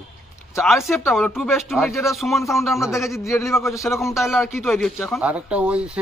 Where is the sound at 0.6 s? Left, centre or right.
Centre.